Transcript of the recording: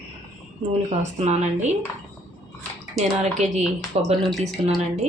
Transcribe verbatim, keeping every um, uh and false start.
నూనె కాస్తున్నానండి. నేను అర కేజీ కొబ్బరి నూనె తీసుకున్నానండి.